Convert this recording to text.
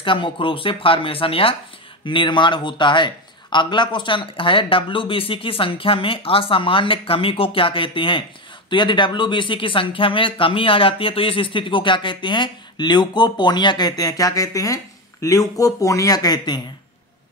इसका मुख्य रूप से फॉर्मेशन या निर्माण होता है। अगला क्वेश्चन है, WBC की संख्या में असामान्य कमी को क्या कहते हैं? तो यदि WBC की संख्या में कमी आ जाती है तो इस स्थिति को क्या कहते हैं? ल्यूकोपोनिया कहते हैं। क्या कहते हैं? ल्यूकोपोनिया कहते हैं।